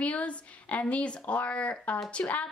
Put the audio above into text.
And these are two apps.